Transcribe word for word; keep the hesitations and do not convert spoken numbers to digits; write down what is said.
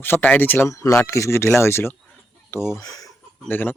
সব টায়ার দিচ্ছিলাম, নাট কিছু কিছু ঢিলা হয়েছিল, তো দেখে নাও।